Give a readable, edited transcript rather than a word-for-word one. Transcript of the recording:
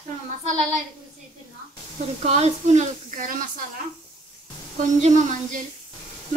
அப்புறம் மசாலாலாம் இது கூட சேர்த்துடலாம். ஒரு 1/4 ஸ்பூன் அளவுக்கு கரம் மசாலா, கொஞ்சமாக மஞ்சள்.